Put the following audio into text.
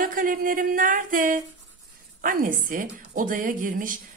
Kalemlerim nerede? Annesi odaya girmiş.